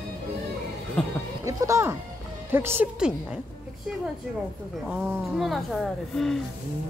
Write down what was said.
예쁘다. 110도 있나요? 110은 지금 없으세요. 아. 주문하셔야 되세요.